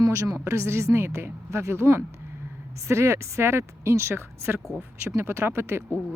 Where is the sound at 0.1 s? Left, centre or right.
Right.